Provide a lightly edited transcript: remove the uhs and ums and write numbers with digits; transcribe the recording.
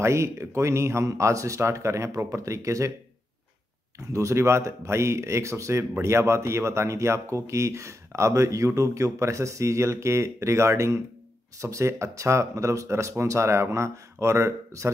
भाई कोई नहीं, हम आज से स्टार्ट कर रहे हैं प्रॉपर तरीके से। दूसरी बात भाई, एक सबसे बढ़िया बात ये बतानी थी आपको कि अब यूट्यूब के ऊपर SSC CGL के रिगार्डिंग सबसे अच्छा मतलब रिस्पॉन्स आ रहा है अपना, और सर।